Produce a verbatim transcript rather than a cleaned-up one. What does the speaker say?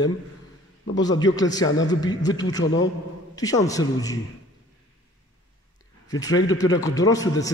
No bo za Dioklecjana wytłuczono tysiące ludzi. Więc człowiek dopiero jako dorosły decyduje.